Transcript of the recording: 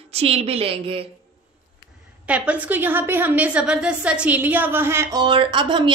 छील भी लेंगे। एप्पल्स को यहाँ पे हमने ज़बरदस्त सा छील लिया हुआ है और अब हम।